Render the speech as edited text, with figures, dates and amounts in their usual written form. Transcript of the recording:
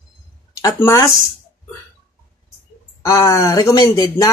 At mas recommended na.